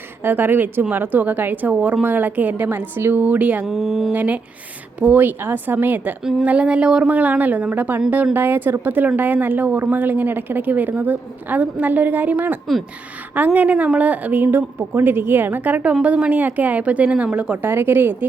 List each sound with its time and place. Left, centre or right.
0.2 s a woman's voice: right
1.7 s a woman's voice: right
3.2 s a woman's voice: right
3.7 s speech: centre
4.1 s a woman's voice: right
6.4 s speech: right
7.0 s a woman's voice: right
16.3 s a woman's voice: right
17.6 s a woman's voice: right